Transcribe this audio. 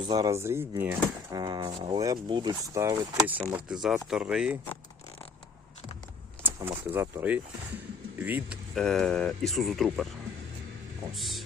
Зараз рідні, але будуть ставитись амортизатори від Isuzu Trooper. Ось.